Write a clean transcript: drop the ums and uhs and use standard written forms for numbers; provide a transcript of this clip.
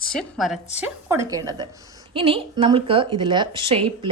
വരച്ച് കൊടുക്കേണ്ടത്. ഇനി നമ്മൾക്ക് ഇതിൽ ഷേപ്പ്.